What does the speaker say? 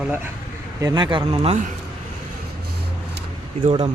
என்ன காரணம்னா இதோட